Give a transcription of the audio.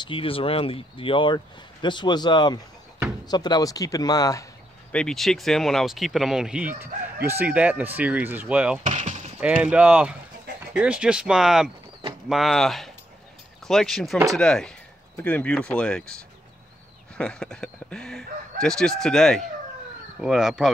Mosquitoes around the yard. This was something I was keeping my baby chicks in when I was keeping them on heat. You'll see that in the series as well. And here's just my collection from today. Look at them beautiful eggs. Just today. Well, I probably